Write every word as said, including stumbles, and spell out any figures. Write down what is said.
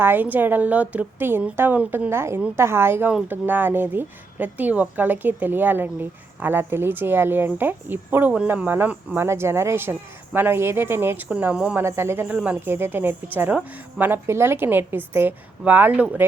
సాయం చేయడంలో తృప్తి ఇంత ఉంటుందా, ఇంత హాయిగా ఉంటుందా అనేది ప్రతి ఒక్కళ్ళకి తెలియాలండి. అలా తెలియజేయాలి అంటే ఇప్పుడు ఉన్న మనం, మన జనరేషన్, మనం ఏదైతే నేర్చుకున్నామో, మన తల్లిదండ్రులు మనకి ఏదైతే నేర్పించారో మన పిల్లలకి నేర్పిస్తే వాళ్ళు.